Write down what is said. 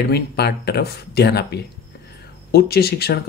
Admin part તરફ ધ્યાન આપીએ. ઉચ્ચ શિક્ષણ.